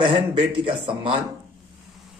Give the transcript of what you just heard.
बहन बेटी का सम्मान।